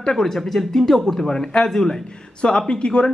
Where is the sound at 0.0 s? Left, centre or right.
Centre.